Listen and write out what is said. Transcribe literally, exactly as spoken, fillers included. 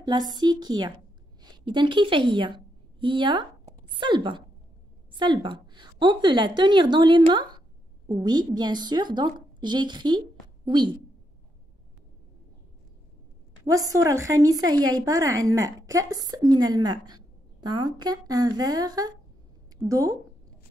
بلاستيكية. إذا كيف هي؟ هي صلبة صلبة. On peut la tenir dans les mains? Oui, bien sûr. Donc j'écris oui. والصورة الخامسة هي عبارة عن ماء، كأس من الماء. Donc un verre d'eau.